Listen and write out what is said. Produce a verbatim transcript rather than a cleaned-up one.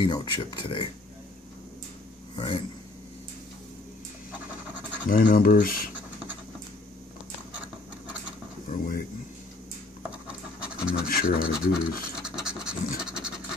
Chip today. All right. My numbers. Or wait. I'm not sure how to do this.